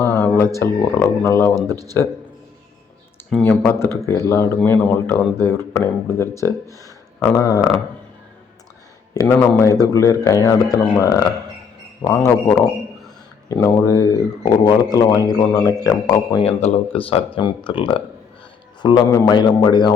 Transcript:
விளைச்சல் ஓரளவு நல்லா வந்துடுச்சு. நீங்கள் பார்த்துட்ருக்க எல்லா ஆடுமே நம்மள்ட்ட வந்து விற்பனை முடிஞ்சிருச்சு. ஆனால் என்ன நம்ம இதுக்குள்ளே இருக்காங்க. அடுத்து நம்ம வாங்க போகிறோம். இன்னும் ஒரு வாரத்தில் வாங்கிடுவோம்னு நினைக்கிறேன். பார்ப்போம் எந்த அளவுக்கு சாத்தியம்னு தெரில. ஃபுல்லாமே மயிலம்பாடி தான்.